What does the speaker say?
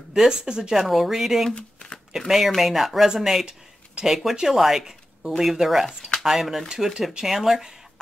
This is a general reading. It may or may not resonate. Take what you like, leave the rest. I am an intuitive channeler.